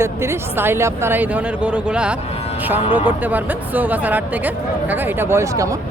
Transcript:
33। চাইলে আপনারা এই ধরনের গরুগুলা সংগ্রহ করতে পারবেন চৌগাছার হাট থেকে। কাকা, এটা বয়স কেমন?